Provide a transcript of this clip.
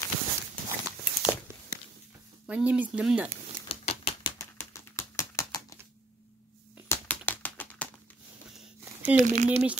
My name is Numnut. Hello, my name is